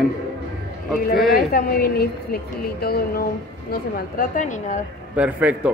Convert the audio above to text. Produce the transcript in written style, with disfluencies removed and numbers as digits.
Y la verdad está muy bien y flexible y todo, no se maltrata ni nada. Perfecto.